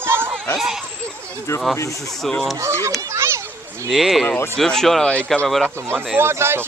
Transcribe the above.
Was? Ach, das ist so. Nee, dürf schon, aber ich habe mir gedacht, oh Mann, ey, das ist doch.